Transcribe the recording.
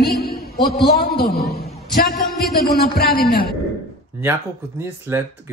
От Лондон. Чакам ви да го направим. Няколко дни след.